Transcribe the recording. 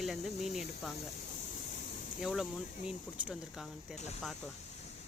இதுலேருந்து மீன் எடுப்பாங்க. எவ்வளோ மீன் பிடிச்சிட்டு வந்திருக்காங்கன்னு தெரியல, பார்க்கலாம்.